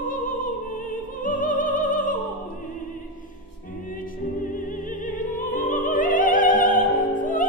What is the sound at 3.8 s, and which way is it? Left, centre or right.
Opera, left.